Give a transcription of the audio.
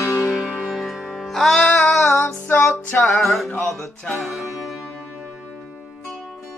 I'm so tired all the time.